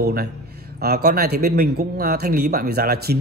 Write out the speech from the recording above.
Này. Con này thì bên mình cũng thanh lý bạn với giá là.